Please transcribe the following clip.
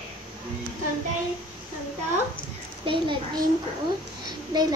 Còn đây, còn đó, đây là đêm của đây là.